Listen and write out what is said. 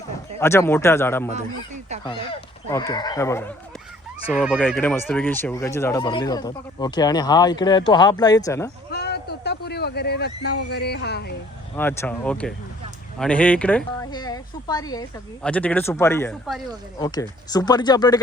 अच्छा, मोठ्या झाडांमध्ये. मोठी टाकतात. ओके, हे बघा. सो बघा, इकडे मस्तपैकी शेवग्याची झाडं भरली जातात. ओके, आणि हा इकडे आहे तो हा आपला हेच आहे ना? हा तोतापुरी वगैरे, रत्ना वगैरे हा आहे. अच्छा, ओके. आणि हे इकडे? हे आहे सुपारी आहे सगळी. अच्छा, तिकडे सुपारी आहे. सुपारी वगैरे. ओके, सुपारीची आपल्याकडे.